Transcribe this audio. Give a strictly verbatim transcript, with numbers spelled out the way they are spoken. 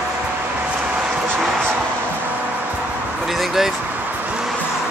What do you think, Dave?